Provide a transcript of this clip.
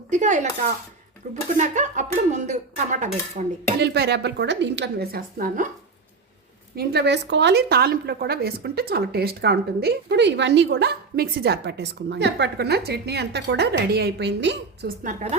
కొద్దిగా ఇలా రుబ్బుకున్నాక అప్పుడు ముందు టమాటా వేసుకోండి. వెల్లుల్లిపాయ రెబ్బలు కూడా దీంట్లో వేసేస్తున్నాను. దీంట్లో వేసుకోవాలి, తాలింపులో కూడా వేసుకుంటే చాలా టేస్ట్గా ఉంటుంది. ఇప్పుడు ఇవన్నీ కూడా మిక్సీ జార్ పట్టేసుకుందాం. జార్ పట్టుకున్న చట్నీ అంతా కూడా రెడీ అయిపోయింది. చూస్తున్నారు కదా.